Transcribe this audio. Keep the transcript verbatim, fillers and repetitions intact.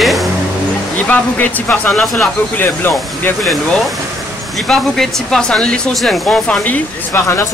Il pas pour que petit personne là sur la peau couleur blanc, bien couleur noir. Il pas pour que petit personne les sont une grande famille, c'est pas.